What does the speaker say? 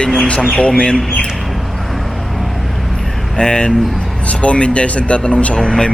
Yung isang comment. And sa comment niya is nagtatanong siya kung may